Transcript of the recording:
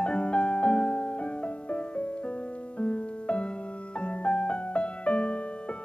(no speech)